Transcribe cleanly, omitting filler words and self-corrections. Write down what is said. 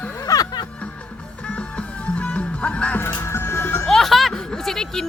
โอ้ยกูสิได้กิน